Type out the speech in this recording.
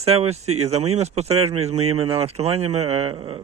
Місцевості і за моїми спостереженнями, і з моїми налаштуваннями.